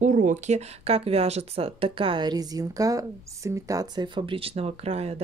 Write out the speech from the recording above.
уроке, как вяжется такая резинка с имитацией фабричного края. Да?